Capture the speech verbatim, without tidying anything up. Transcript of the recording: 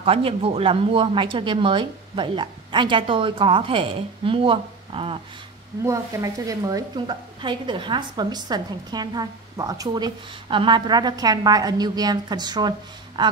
Có nhiệm vụ là mua máy chơi game mới. Vậy là anh trai tôi có thể mua uh, mua cái máy chơi game mới. Chúng ta thay cái từ has permission thành can thôi, bỏ to đi. Uh, my brother can buy a new game console. Uh,